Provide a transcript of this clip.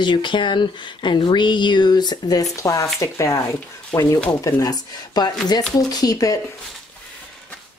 You can and reuse this plastic bag when you open this. But this will keep it.